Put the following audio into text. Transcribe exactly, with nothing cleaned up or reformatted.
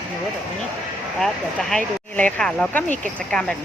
แบบนี้ แล้วเดี๋ยวจะให้ดูนี่เลยค่ะ เราก็มีกิจกรรมแบบ